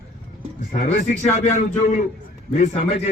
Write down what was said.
సర్వశిక్ష అభియాన్ ఉద్యోగులు మీరు సమ్మె.